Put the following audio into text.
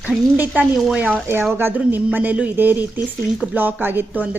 ಖಂಡಿತ ನೀವು ಯಾವಾಗಾದರೂ ನಿಮ್ಮ ಮನೇಲೂ ಇದೇ ರೀತಿ ಸಿಂಕ್ ಬ್ಲಾಕ್ ಆಗಿತ್ತು ಅಂದರೆ.